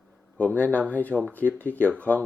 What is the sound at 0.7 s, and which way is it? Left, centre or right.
Speech, left.